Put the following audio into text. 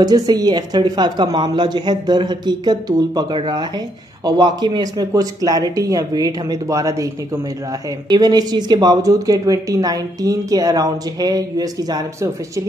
वजह से ये F-35 का मामला जो है दर हकीकत तूल पकड़ रहा है और वाकई में इसमें कुछ क्लैरिटी या वेट हमें दोबारा देखने को मिल रहा है। इवन इस चीज़ के बावजूद कि 2019 के अराउंड जो है यूएस की जानिब से ऑफिशियली।